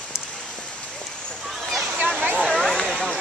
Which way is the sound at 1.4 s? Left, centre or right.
Centre.